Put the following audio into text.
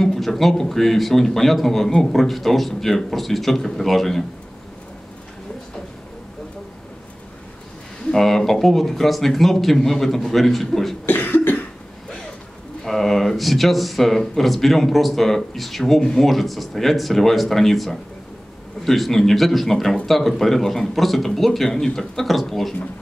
Куча кнопок и всего непонятного, ну, против того, что где просто есть четкое предложение. По поводу красной кнопки мы об этом поговорим чуть позже. Сейчас разберем просто, из чего может состоять целевая страница. То есть, ну, не обязательно, что она прям вот так вот подряд должна быть. Просто это блоки, они так расположены.